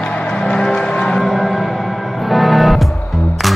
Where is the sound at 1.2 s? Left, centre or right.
Centre.